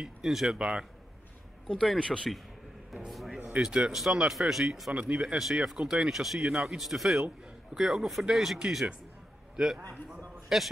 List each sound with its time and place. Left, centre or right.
0.0 s speech: centre
1.7 s speech: centre
2.0 s a man's voice: centre
3.1 s speech: centre
3.6 s speech: centre
3.9 s speech: centre
5.1 s speech: centre
10.0 s a sound: centre